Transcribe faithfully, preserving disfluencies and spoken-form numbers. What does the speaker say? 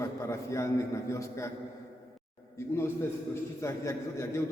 Parafialnych, na wioskach. I u nas też w Gościcach, jak, jak.